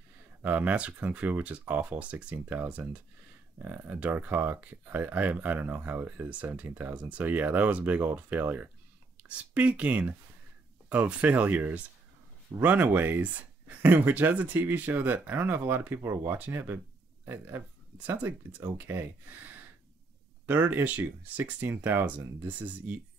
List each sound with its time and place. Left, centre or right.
0.4 s speech: right